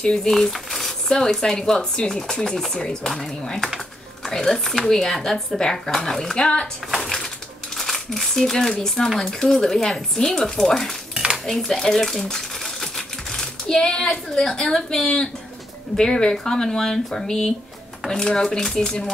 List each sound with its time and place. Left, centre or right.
0.0 s cutlery: centre
3.6 s a sound: centre
4.3 s cutlery: centre
6.3 s speech: left
6.9 s speech: centre
9.2 s cutlery: centre
11.4 s speech: centre
16.0 s cutlery: centre